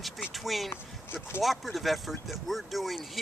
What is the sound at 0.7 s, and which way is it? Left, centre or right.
Speech, left.